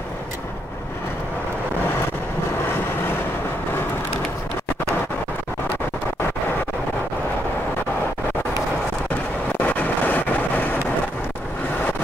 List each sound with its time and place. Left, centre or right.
9.6 s vehicle: left